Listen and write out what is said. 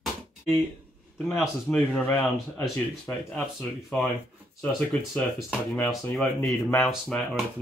The mouse is moving around as you'd expect, absolutely fine. So that's a good surface to have your mouse on. You won't need a mouse mat or anything.